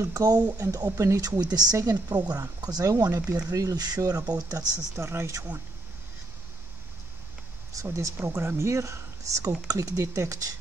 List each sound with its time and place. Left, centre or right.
0.0 s speech: right
7.8 s speech: right